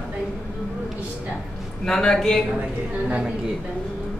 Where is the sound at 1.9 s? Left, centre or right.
Centre.